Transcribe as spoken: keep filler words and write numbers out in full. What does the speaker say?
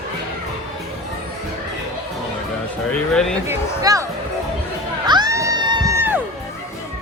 Oh my gosh, are you ready? Okay, go. Ah!